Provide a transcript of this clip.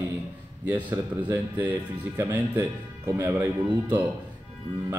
Di essere presente fisicamente come avrei voluto, ma